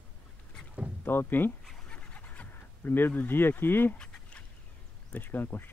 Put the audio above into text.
Top, hein? Primeiro do dia aqui. Pescando com